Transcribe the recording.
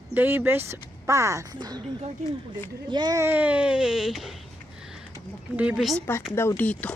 Davis Path. Garden garden mo diri. Yay! Davis Path daw dito.